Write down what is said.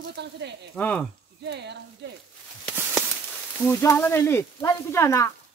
Kujah lah ni, la kujah nak.